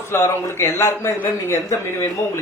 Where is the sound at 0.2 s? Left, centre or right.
Left.